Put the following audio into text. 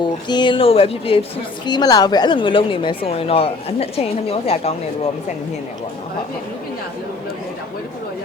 ပျင်းလို့ပဲဖြစ်ဖြစ် feel မလာပဲအဲ့လိုမျိုးလုပ်နေမယ်ဆိုရင်တော့အချိန်နှမျောစရာကောင်းတယ်လို့တော့မဆက်မြင်တယ်ပေါ့နော်ဟုတ် ဘာဖြစ်လူပညာလုံးလုံးနေတာပွဲတစ်ခုတော့။